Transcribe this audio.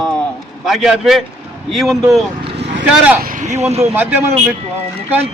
ಭಾಗಿಯಾದ್ವಿ. ಈ ಒಂದು ವಿಚಾರ ಈ ಒಂದು ಮಾಧ್ಯಮದ ಮುಖಾಂತರ.